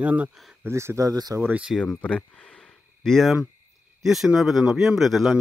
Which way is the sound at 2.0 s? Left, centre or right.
Centre.